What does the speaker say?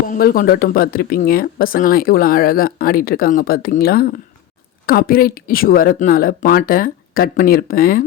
பொங்கல் கொண்டாட்டம் பார்த்துருப்பீங்க. பசங்கள்லாம் எவ்வளோ அழகாக ஆடிட்டுருக்காங்க பார்த்தீங்களா? காப்பிரைட் இஷ்யூ வரதுனால பாட்டை கட் பண்ணியிருப்பேன்.